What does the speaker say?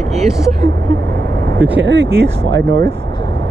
Geese. Do Canada geese fly north?